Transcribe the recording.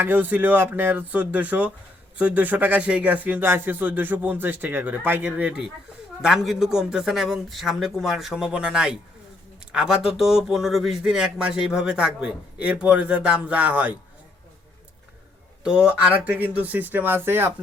আগেও ছিল আপনার 1400 টাকা, সেই গ্যাস কিন্তু আজকে 1450 টাকা করে পাইকারি রেটই। দাম কিন্তু কমতেছে না এবং সামনে কমার সম্ভাবনা নাই। আপাতত 15-20 দিন, এক মাস এইভাবে থাকবে, এরপরে যে দাম যা হয়। তো আর একটা কিন্তু সিস্টেম আছে।